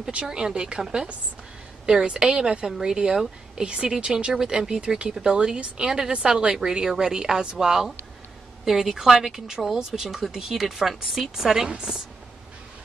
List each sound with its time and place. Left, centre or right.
0.1 s speech: right
1.9 s speech: centre
3.9 s a woman's voice: centre